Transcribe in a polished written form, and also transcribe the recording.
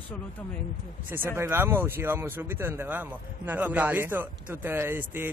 Assolutamente. Se sapevamo uscivamo subito e andavamo. Naturale. Però abbiamo visto tutte queste.